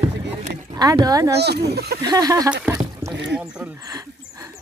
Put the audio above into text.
Ah, doon. Oh, sige. Hindi ko control.